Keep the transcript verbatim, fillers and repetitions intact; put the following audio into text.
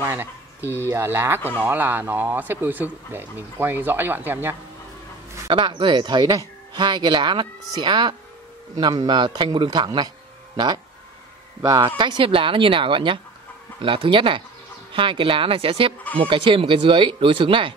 Mai này thì lá của nó là nó xếp đối xứng, để mình quay rõ cho bạn xem nhé. Các bạn có thể thấy này, hai cái lá nó sẽ nằm thành một đường thẳng này. Đấy. Và cách xếp lá nó như nào các bạn nhé. Là thứ nhất này, hai cái lá này sẽ xếp một cái trên một cái dưới đối xứng này.